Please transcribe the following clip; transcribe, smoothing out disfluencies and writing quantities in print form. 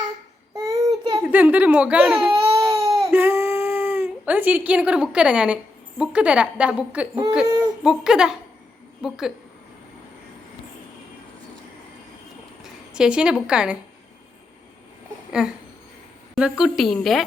ഇതെന്തൊരു മുഖാണിത്. ഒന്ന് ചിരിക്കി, എനിക്കൊരു ബുക്ക് തരാം. ഞാൻ ബുക്ക് തരാം. ദാ book, book, book, ദാ ബുക്ക്. ചേച്ചീന്റെ ബുക്കാണ്. ശിവക്കുട്ടീന്റെ.